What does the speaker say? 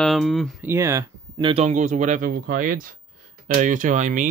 Yeah, no dongles or whatever required. You see what I mean.